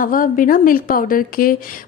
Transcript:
मावा बिना milk powder के।